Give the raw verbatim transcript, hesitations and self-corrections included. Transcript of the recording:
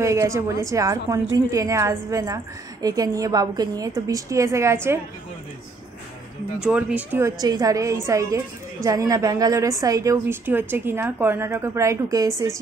হয়ে গেছে, বলেছে আর কোনদিন ট্রেনে আসবে না একে নিয়ে, বাবুকে নিয়ে। তো বৃষ্টি এসে গেছে, জোর বৃষ্টি হচ্ছে এই ধারে, এই সাইডে। জানি না ব্যাঙ্গালোরের সাইডেও বৃষ্টি হচ্ছে কি না, কর্ণাটকে প্রায় ঢুকে এসেছি।